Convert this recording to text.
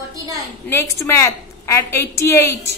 49. Next math at 88.